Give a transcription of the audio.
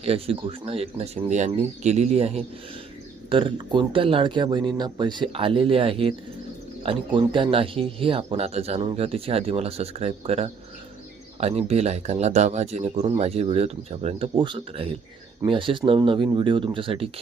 अशी घोषणा एकनाथ शिंदे यांनी केलेली आहे. तर कोणत्या लाडक्या बहिणींना पैसे आलेले आहेत आणि कोणत्या नाही हे आपण आता जाणून घ्या. त्याच्या आधी मला सबस्क्राईब करा आणि बेल आयकॉनला दाबा, जेणेकरून माझे व्हिडिओ तुमच्यापर्यंत पोहोचत राहील. मी असेच नवनवीन व्हिडिओ तुमच्यासाठी.